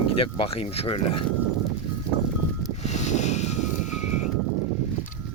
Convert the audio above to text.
Gidek bakayım şöyle.